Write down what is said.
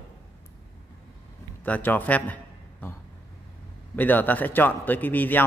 Ta cho phép này. Rồi. Bây giờ ta sẽ chọn tới cái video.